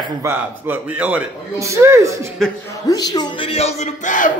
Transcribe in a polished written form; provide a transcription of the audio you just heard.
Bathroom vibes. Look, we on it. Sheesh. We shoot videos in the bathroom.